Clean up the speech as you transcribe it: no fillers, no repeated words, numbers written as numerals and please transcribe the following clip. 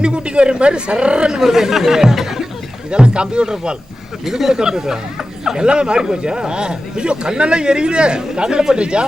குட்டிக்கு வர்ற மாதிரி சர்றன்னு வருது. என்ன இதெல்லாம் கம்ப்யூட்டர் பால். இது கூட கம்ப்யூட்டரா? எல்லாமே மாறி போச்சா? ஐயோ, கண்ணெல்லாம் எரியுதே. கண்ணில் பட்டுருச்சா?